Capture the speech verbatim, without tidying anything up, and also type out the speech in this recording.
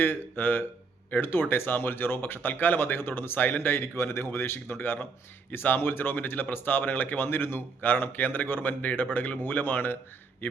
ഏഹ്, എടുത്തോട്ടെ Samuel Jerome, പക്ഷെ തൽക്കാലം അദ്ദേഹത്തോടൊന്ന് സൈലന്റ് ആയിരിക്കുവാൻ അദ്ദേഹം ഉപദേശിക്കുന്നുണ്ട്. കാരണം ഈ സാമുവൽ ജെറോമിന്റെ ചില പ്രസ്താവനകളൊക്കെ വന്നിരുന്നു. കാരണം കേന്ദ്ര ഗവൺമെന്റിന്റെ ഇടപെടൽ മൂലമാണ് ഈ